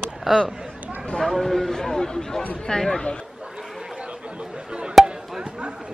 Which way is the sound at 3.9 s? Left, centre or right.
Right.